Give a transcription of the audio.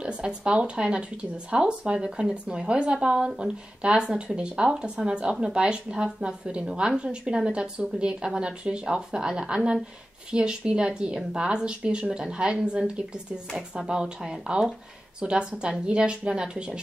Ist als Bauteil natürlich dieses Haus, weil wir können jetzt neue Häuser bauen und da ist natürlich auch, das haben wir jetzt auch nur beispielhaft mal für den orangen Spieler mit dazu gelegt, aber natürlich auch für alle anderen 4 Spieler, die im Basisspiel schon mit enthalten sind, gibt es dieses extra Bauteil auch, sodass dann jeder Spieler natürlich